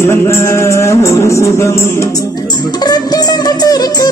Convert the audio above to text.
ஒரு சுகம்.